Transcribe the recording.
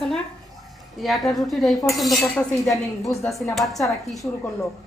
না, এই আটার রুটিটাই পছন্দ করতেছে ইদানিং, বুঝতেছি না বাচ্চারা কি শুরু করলো।